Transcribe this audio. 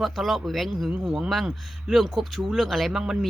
ทะเลาะเบาะแว้งหึงหวงมั่ง เรื่องคบชู้เรื่องอะไรมั่งมันมี